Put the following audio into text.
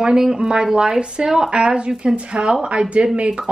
Joining my live sale, as you can tell, I did make